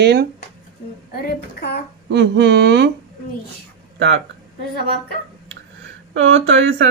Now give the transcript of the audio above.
Rybka. Miś. Tak. To jest zabawka? No to jest.